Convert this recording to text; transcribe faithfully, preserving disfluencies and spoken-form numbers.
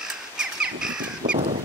(no speech)